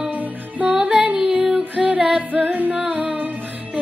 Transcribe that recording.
More than you could ever know.